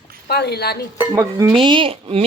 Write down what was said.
पाळीला आणि मग मी.